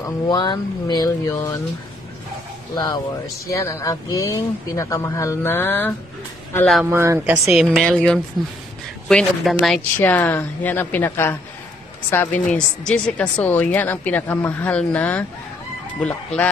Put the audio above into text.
Ang 1 million flowers. Yan ang aking pinakamahal na halaman kasi million Queen of the Night siya. Yan ang pinaka, sabi ni Jessica Soho, yan ang pinakamahal na bulaklak.